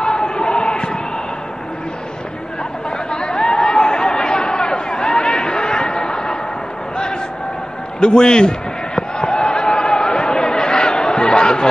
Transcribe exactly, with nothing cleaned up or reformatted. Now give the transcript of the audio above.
Đức Huy. Đội bạn vẫn còn.